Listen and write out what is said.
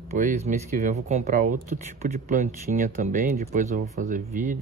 Depois, mês que vem, eu vou comprar outro tipo de plantinha também. Depois eu vou fazer vídeo.